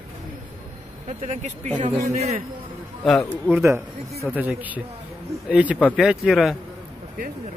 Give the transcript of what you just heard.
Հətə քեզ պիժամաները։ А, orada satacak kişi. Эти по 5 лира. 5 lira.